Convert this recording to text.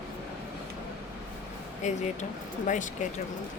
এই যে এটা 22 ক্যারেটের মধ্যে।